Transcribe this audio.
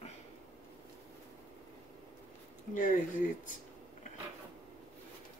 Here is it.